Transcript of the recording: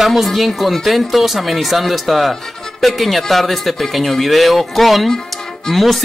Estamos bien contentos amenizando esta pequeña tarde, este pequeño video con música.